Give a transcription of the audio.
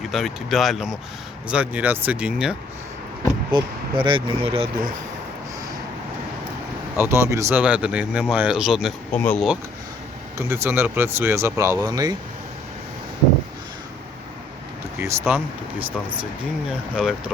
І навіть ідеальному задній ряд сидіння. По передньому ряду автомобіль заведений, немає жодних помилок. Кондиціонер працює, заправлений. Такий стан сидіння, електро.